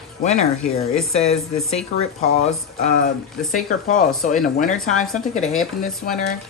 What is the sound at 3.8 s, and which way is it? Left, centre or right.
Speech, left.